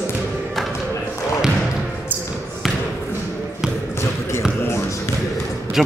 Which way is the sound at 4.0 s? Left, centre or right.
Left.